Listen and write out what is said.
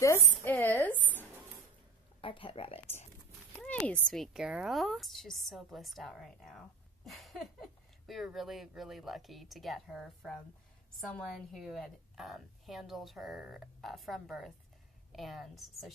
This is our pet rabbit. Hi, sweet girl. She's so blissed out right now. We were really, really lucky to get her from someone who had handled her from birth, and so